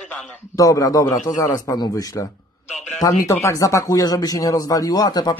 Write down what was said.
Dane. Dobra, dobra, to zaraz panu wyślę. Dobra. Pan mi to tak zapakuje, żeby się nie rozwaliło, a te papiery.